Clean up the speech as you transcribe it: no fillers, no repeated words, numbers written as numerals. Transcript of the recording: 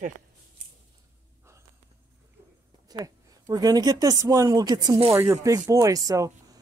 Okay. Okay. We're going to get this one. We'll get some more. You're a big boy, so.